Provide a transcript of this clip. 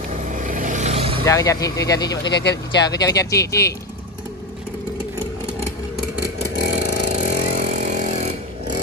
Kejar, kejar, Cik, kejar, Cik, kejar, kejar, kejar, kejar, kejar, Cik, Cik.